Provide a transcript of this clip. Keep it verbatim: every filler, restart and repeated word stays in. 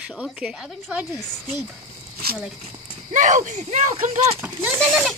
Okay. I've been trying to escape. You're like, no, no, come back. No, no, no, no.